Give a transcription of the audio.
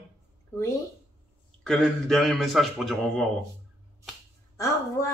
Oui. Quel est le dernier message pour dire au revoir? Au revoir.